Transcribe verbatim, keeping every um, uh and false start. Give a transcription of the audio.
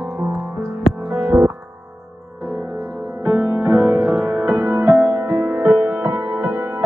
(no speech)